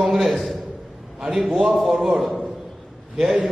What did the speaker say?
काँग्रेस आणि गोवा फॉरवर्ड हे.